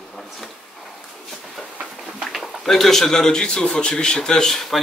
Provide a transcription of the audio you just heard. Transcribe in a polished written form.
No i tu jeszcze dla rodziców oczywiście też. Pani